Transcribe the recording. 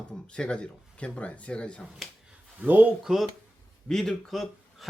상품 세 가지로 캠프라인 세 가지 상품. Low cut, middle cut,